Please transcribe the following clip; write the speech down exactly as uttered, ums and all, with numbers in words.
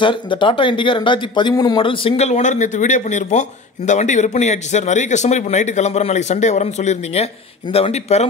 Sir இந்த டாடா இண்டிகா ரெண்டாயிரத்தி பதிமூணு model single owner நேற்று வீடியோ பண்ணியிருப்போம். இந்த வண்டி விற்பனை ஆயிடுச்சு சார். நிறைய கஸ்டமர் இப்போ நைட்டு கிளம்புறேன், நாளைக்கு சண்டே வரேன்னு சொல்லியிருந்தீங்க. இந்த வண்டி பெரம்.